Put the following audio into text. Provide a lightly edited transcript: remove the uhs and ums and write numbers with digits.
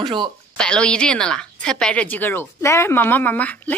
手掰了一阵子了，才掰这几个肉。来，慢慢慢慢来。